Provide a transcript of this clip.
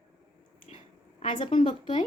आज आपण बघतोय.